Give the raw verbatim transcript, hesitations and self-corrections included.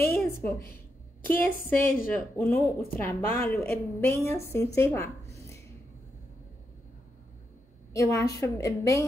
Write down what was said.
Mesmo que seja o, no, o trabalho, é bem assim, sei lá. Eu acho é bem.